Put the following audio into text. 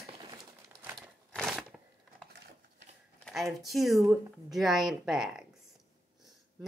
I have two giant bags.